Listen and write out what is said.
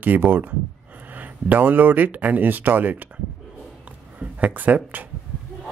Keyboard. Download it and install it. Accept.